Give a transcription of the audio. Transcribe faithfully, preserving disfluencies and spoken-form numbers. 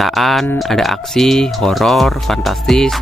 Ada aksi, horor, fantastis.